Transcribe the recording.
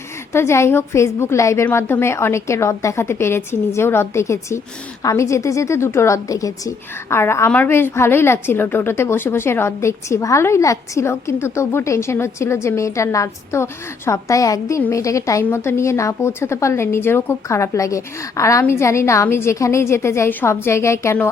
তো যাই হোক, ফেসবুক লাইভের মাধ্যমে অনেককে রথ দেখাতে পেরেছি, নিজেও রথ দেখেছি। আমি যেতে যেতে দুটো রথ দেখেছি, আর আমার বেশ ভালোই লাগছিল। টোটোতে বসে বসে রথ দেখছি, ভালোই লাগছিল। কিন্তু তবুও টেনশন হচ্ছিল যে মেয়েটার নাচ তো সপ্তাহে একদিন, মেয়েটাকে টাইম মতো নিয়ে না পৌঁছাতে পারলে নিজেরও খুব খারাপ লাগে। আর আমি জানি না, আমি যেখানেই যেতে যাই সব জায়গায় কেন।